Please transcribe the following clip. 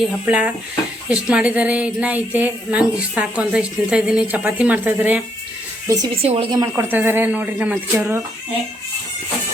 ಹಪ್ಪಳ ಇಷ್ಟು ಮಾಡಿದ್ದಾರೆ, ಇನ್ನೂ ಐತೆ. ನಂಗೆ ಇಷ್ಟು ಸಾಕು ಅಂತ ಇಷ್ಟು ತಿಂತಾಯಿದ್ದೀನಿ. ಚಪಾತಿ ಮಾಡ್ತಾಯಿದ್ದಾರೆ, ಬಿಸಿ ಬಿಸಿ ಹೋಳಿಗೆ ಮಾಡ್ಕೊಡ್ತಾಯಿದ್ದಾರೆ ನೋಡಿರಿ ನಮ್ಮ ಅತ್ತಿಗೆಯವರು.